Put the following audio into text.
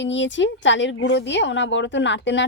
নিয়েছি চালের গুঁড়ো দিয়ে অনবরত নাড়তে।